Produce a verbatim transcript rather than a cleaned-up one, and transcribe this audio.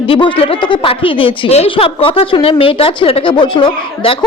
Divorce letter তোকে পাঠিয়ে দিয়েছি। এই সব কথা শুনে মেয়েটা ছেলেটাকে বলছিল, দেখো।